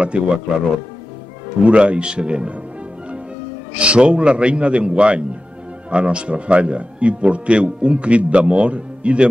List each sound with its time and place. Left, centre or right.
0.1 s speech: right
1.6 s a man's voice: right
3.8 s a man's voice: right